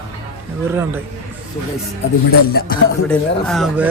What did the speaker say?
ഇവരുടെ ഉണ്ട്. അതിവിടെ അല്ല. ആ.